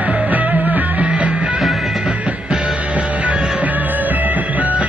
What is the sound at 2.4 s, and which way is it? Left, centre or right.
Music, right.